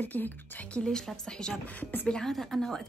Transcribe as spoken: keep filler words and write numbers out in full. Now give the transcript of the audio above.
هيك بتحكي ليش لابسه حجاب، بس بالعادة أنا وقت.